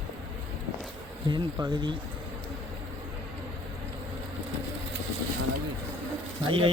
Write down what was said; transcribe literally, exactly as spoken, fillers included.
என் பகுதி. வை.